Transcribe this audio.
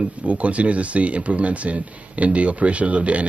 We'll continue to see improvements in the operations of the